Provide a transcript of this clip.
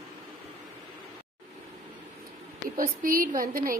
இப்போ ஸ்பீட் வந்து நான்